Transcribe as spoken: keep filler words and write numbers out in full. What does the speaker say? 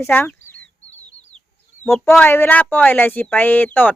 ซัง บ่ปล่อยเวลาปล่อยแล้วสิไปตอด